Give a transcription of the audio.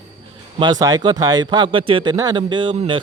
มาสายก็ถ่ายภาพก็เจอแต่หน้าเดิมๆนะ